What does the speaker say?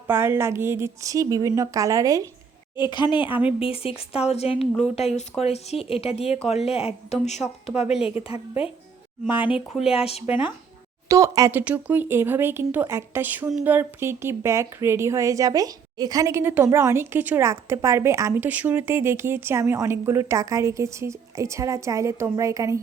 Pearl লাগিয়ে দিচ্ছি বিভিন্ন কালারের। এখানে আমি B6000 গ্লুটা ইউজ করেছি। এটা দিয়ে করলে একদম শক্তভাবে লেগে থাকবে, মানে খুলে আসবে না। তো এতটুকুই। এভাবেই কিন্তু একটা সুন্দর pretty bag ready হয়ে যাবে। এখানে কিন্তু তোমরা অনেক কিছু রাখতে পারবে। আমি তো শুরুতেই দেখিয়েছি আমি অনেকগুলো টাকা রেখেছি। এছাড়া চাইলে তোমরা এখানে